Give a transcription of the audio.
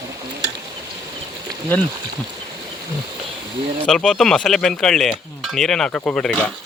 ಏನು? ಸ್ವಲ್ಪ ಹೊತ್ತು ಮಸಾಲೆ ಬೆಂದ್ಕೊಳ್ಳಿ, ನೀರೇನು ಹಾಕಕ್ ಹೋಗ್ಬೇಡ್ರಿ ಈಗ.